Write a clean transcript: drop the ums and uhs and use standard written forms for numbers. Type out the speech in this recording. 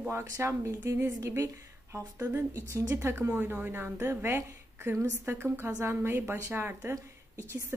Bu akşam bildiğiniz gibi haftanın ikinci takım oyunu oynandı ve kırmızı takım kazanmayı başardı. 2-0.